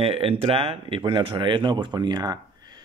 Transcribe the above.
Entrar y ponía los horarios, ¿no? Pues ponía.